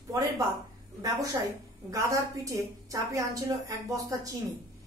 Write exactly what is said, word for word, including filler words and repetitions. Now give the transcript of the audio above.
পরের বার ব্যবসায়ী গাধার পিঠে চাপিয়ে আনছিল এক বস্তা চিনি।